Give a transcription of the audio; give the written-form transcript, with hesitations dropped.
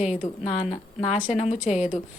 చేయదు, నాశనము చేయదు.